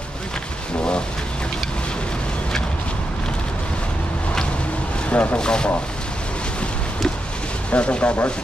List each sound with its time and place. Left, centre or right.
5.1 s speech: left
5.4 s speech: centre
7.7 s speech: left